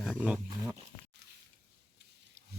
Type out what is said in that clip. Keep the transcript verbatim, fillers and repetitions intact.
ครับเนาะ เนาะ